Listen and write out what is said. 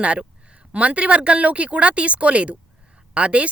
మంత్రివర్గంలోకి కూడా తీసుకోలేదు. అదే.